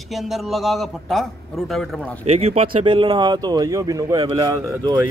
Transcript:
इसके अंदर लगा का फट्टा रोटावेटर बना सकते। एक ही पाछे बेलना तो यो भी नु को है बोला जो है।